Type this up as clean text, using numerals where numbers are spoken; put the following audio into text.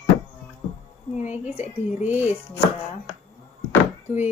Ngene iki sik diiris ya.